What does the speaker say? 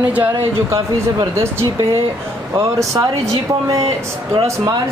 जा रहे हैं जो काफ़ी ज़बरदस्त जीप है और सारी जीपों में थोड़ा स्मॉल।